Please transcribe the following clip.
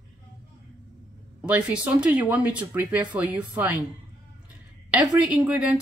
But if it's something you want me to prepare for you, fine. Every ingredient